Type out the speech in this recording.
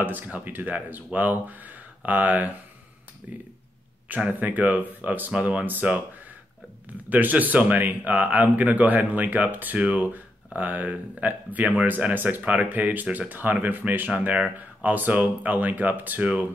This can help you do that as well. Trying to think of some other ones. So there's just so many. I'm going to go ahead and link up to VMware's NSX product page. There's a ton of information on there. Also, I'll link up to